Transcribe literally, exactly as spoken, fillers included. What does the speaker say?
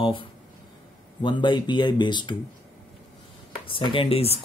Of one by pi base two. Second is.